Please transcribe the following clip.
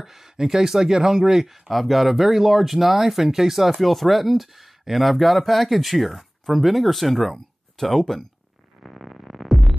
In case I get hungry. I've got a very large knife in case I feel threatened. And I've got a package here from Vinegar Syndrome to open.